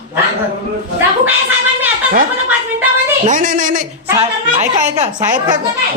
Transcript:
हा? दाखवू काय साहेबांनी आता? हा? दाखवलं 5 मिनिटामध्ये. नाही नाही नाही नाही साहेब, ऐका ऐका साहेब, काय?